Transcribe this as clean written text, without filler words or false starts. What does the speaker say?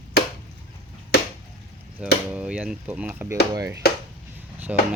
So yan po mga ka-viewer. So.